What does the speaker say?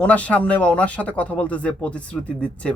ওনার সামনে বা ওনার সাথে কথা বলতে যে প্রতিশ্রুতি দিচ্ছে।